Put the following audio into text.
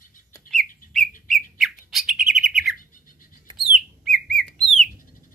(no speech)